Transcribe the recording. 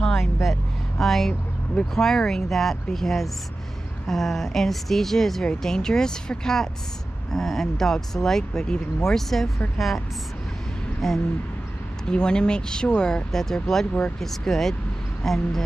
Time, but I'm requiring that because anesthesia is very dangerous for cats and dogs alike, but even more so for cats. And you want to make sure that their blood work is good and